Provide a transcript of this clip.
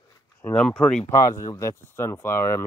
And I'm pretty positive that's a sunflower.